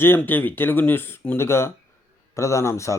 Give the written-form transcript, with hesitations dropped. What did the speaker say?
GMTV Telugu news ముందుగా ప్రధానాంశాలు.